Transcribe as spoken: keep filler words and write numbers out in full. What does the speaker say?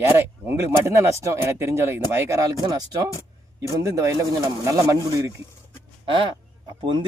வேற உங்களுக்கு மட்டும்தான் நஷ்டம். எனக்கு தெரிஞ்ச அளவுக்கு இந்த வயக்கார ஆளுக்கு தான் நஷ்டம். இப்போ வந்து இந்த வயலில் கொஞ்சம் நம்ம நல்ல மண்புழு இருக்குது. ஆ அப்போ வந்து.